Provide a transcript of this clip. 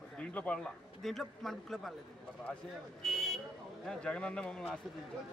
దీంట్లో పడలా, దీంట్లో మన బుక్లో పడలేదు. మరి రాసేయాలి. జగన్ అన్న మమ్మల్ని ఆశీర్వదించారు.